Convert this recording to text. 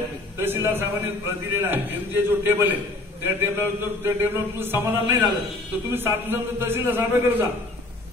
तहसीलदार साहेबांनी दिलेला आहे. एमजे जो टेबल आहे, त्या टेबलावर तुमचं समाधान नाही झालं तर तुम्ही 7 दिवसानंतर तहसीलदार साहेबांकडे जा.